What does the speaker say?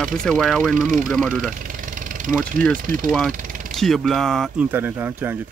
I have to say why when mi move dem a do that. How much years people want cable and internet and can't get it.